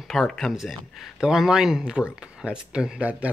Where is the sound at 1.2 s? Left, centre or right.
Centre.